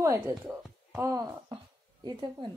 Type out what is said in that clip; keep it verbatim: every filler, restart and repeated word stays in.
माझ्या तो. इथे पण.